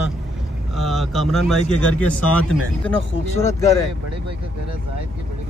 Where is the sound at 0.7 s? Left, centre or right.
Centre.